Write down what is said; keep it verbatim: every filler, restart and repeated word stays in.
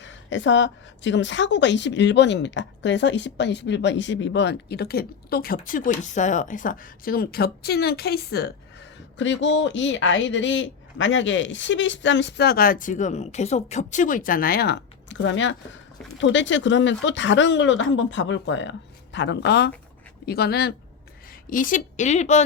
그래서 지금 사구가 이십일 번입니다. 그래서 이십 번, 이십일 번, 이십이 번 이렇게 또 겹치고 있어요. 그래서 지금 겹치는 케이스, 그리고 이 아이들이 만약에 십이, 십삼, 십사가 지금 계속 겹치고 있잖아요. 그러면 도대체 그러면 또 다른 걸로도 한번 봐볼 거예요. 다른 거. 이거는 이십일 번.